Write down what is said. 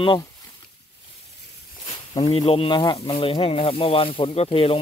เนาะ มันมีลมนะฮะ มันเลยแห้งนะครับ เมื่อวานฝนก็เทลง